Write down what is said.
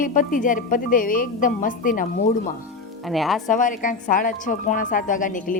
પતિ જ્યારે પતિદેવ એકદમ મસ્તીના મૂડમાં. અને આ સવારે કાંઈક 6:30 6:45 વાગ્યાની ક્લિપ.